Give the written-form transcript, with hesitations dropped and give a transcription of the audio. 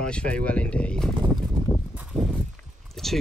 Very well indeed. The two